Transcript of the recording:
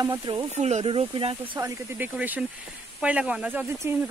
मात्र हो, फुलहरू रोपिरहेको छ, अलिकति डेकोरेसन पहिलाको भन्दा चाहिँ अझै चेन्ज।